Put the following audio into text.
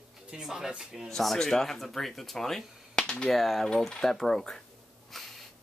Continue without scanning. So you Sonic stuff. didn't have to break the 20? Yeah, well, that broke.